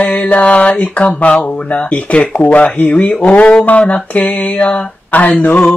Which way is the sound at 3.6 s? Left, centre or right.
Left.